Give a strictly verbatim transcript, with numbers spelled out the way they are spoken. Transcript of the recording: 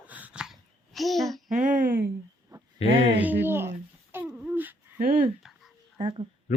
Hey. Hey. Hey. Good. Taco.